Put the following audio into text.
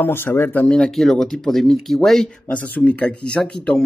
Vamos a ver también aquí el logotipo de Milky Way, Masazumi Kakizaki, Tom.